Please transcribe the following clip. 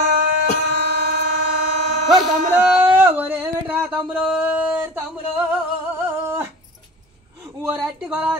తమ్ముడు ఒరేమిట్రా తమ్ముడు తమ్ముడు ఓరట్టి కొల.